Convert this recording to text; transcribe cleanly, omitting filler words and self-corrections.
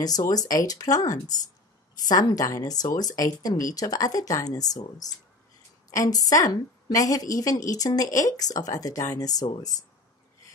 Dinosaurs ate plants. Some dinosaurs ate the meat of other dinosaurs. And some may have even eaten the eggs of other dinosaurs.